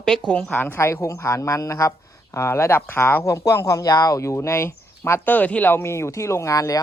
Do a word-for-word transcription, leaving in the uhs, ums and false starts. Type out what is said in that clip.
เป๊กโครงผานใครโครงผานมันนะครับอ่าระดับขาความกว้างความยาวอยู่ใน master ที่เรามีอยู่ที่โรงงานแล้ว